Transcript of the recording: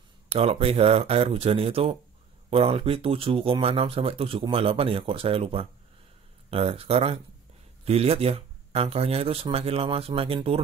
Kalau pH air hujan itu kurang lebih 7,6 sampai 7,8 ya, kok saya lupa. Nah, sekarang dilihat ya, angkanya itu semakin lama semakin turun.